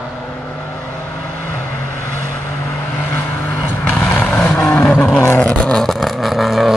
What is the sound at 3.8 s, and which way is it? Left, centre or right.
Vehicle, left.